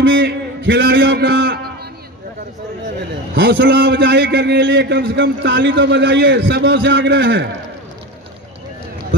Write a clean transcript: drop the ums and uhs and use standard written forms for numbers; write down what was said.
खिलाड़ियों का हौसला अफजाई करने के लिए कम से कम ताली तो बजाइए, सबों से आग्रह है।